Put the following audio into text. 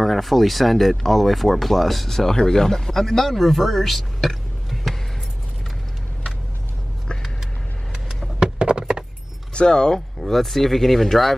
We're going to fully send it all the way 4+. So here we go. I'm not in reverse. So let's see if we can even drive.